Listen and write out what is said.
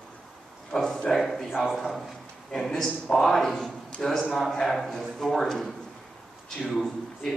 Affect the outcome. And this body does not have the authority to, it.